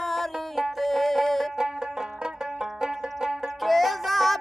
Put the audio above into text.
বাড়িতে? কে।